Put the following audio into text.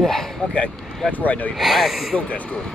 Yeah. Okay, that's where I know you from. I actually built that store.